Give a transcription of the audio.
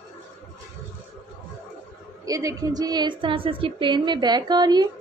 ये देखें जी, ये इस तरह से इसकी प्लेन में बैक आ रही है।